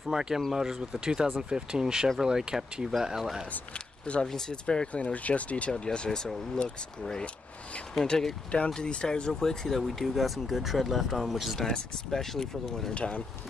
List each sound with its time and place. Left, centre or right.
0.1 s speech: centre
3.7 s speech: centre
5.8 s speech: centre
7.9 s speech: centre
12.9 s speech: left